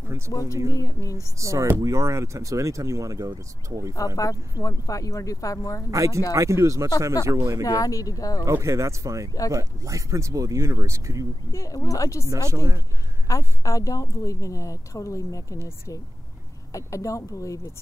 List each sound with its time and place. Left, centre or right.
0.3 s a woman's voice: left
1.4 s speech: right
4.2 s a woman's voice: left
5.9 s speech: right
7.6 s a woman's voice: left
8.5 s speech: right
11.5 s a woman's voice: left
12.3 s speech: right
13.3 s a woman's voice: left
16.7 s speech: left